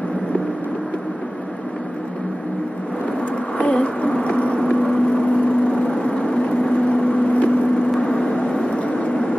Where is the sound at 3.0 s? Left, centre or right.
Left.